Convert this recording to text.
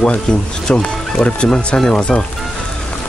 하긴 좀 어렵지만 산에 와서.